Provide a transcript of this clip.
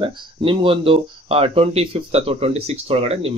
ನಿಮ್ಗೊಂದು 25th ಅಥವಾ 26th ಒಳಗಡೆ.